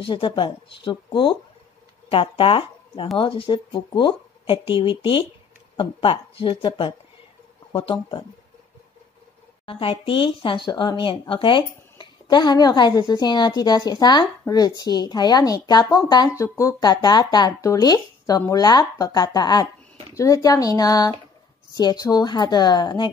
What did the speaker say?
就是这本 Suku Kata，然后就是 Buku Aktiviti 4，就是这本活动本。翻开第32面，OK。在还没有开始之前呢，记得写上日期。他要你 gabungkan suku kata dan tulis semula perkataan，就是叫你呢写出它的那。